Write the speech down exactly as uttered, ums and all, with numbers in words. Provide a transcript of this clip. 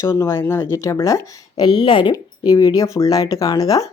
എന്ന് പറയുന്ന വെജിറ്റബിൾ. എല്ലാവരും ഈ വീഡിയോ ഫുള്ളായിട്ട് കാണുക.